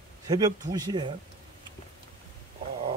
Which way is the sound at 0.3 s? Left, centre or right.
Centre.